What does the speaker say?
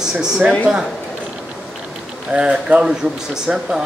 60, Carlos Jubo 60.